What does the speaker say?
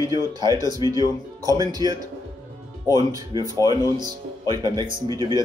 Video, teilt das Video, kommentiert und wir freuen uns, euch beim nächsten Video wieder